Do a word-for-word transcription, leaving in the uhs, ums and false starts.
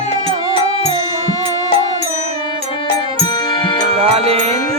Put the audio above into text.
Kalindi.